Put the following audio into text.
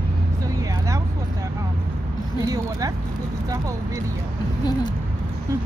So yeah, that was what the video was. That was the whole video.